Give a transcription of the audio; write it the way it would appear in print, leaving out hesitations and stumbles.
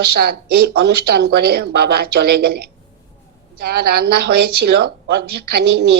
প্রসাদ এই অনুষ্ঠান করে বাবা চলে গেলেন। যা রান্না হয়েছিল অর্ধেকখানি নিয়ে।